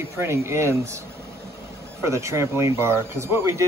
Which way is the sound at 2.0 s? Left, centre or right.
Right.